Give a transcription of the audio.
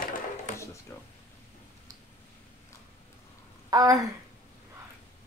Let's just go.